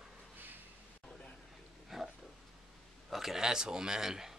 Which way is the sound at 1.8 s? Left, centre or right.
Centre.